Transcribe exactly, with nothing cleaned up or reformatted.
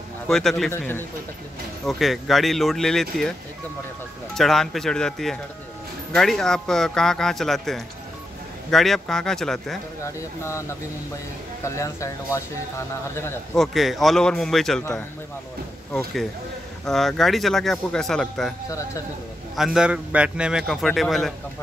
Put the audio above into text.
कोई तकलीफ नहीं है? कोई तकलीफ नहीं है। ओके, गाड़ी लोड ले लेती है? एकदम बढ़िया, फर्स्ट क्लास। चढ़ान पे चढ़ जाती है? चढ़ती है। गाड़ी आप कहाँ कहाँ चलाते हैं? गाड़ी आप कहाँ कहाँ चलाते हैं? सर गाड़ी अपना नवी मुंबई, कल्याण साइड, वाशी, थाना, हर जगह जाती है। Okay, all over Mumbai चलता है। मुंबई में all over. Okay, गाड़ी चला के आपको कैसा लगता है? सर अच्छा फील होता है। अंदर बैठने में कंफर्टेबल है?